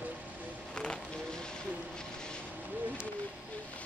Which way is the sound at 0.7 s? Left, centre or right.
Centre.